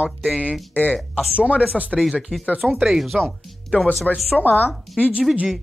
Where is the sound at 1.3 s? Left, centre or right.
Right.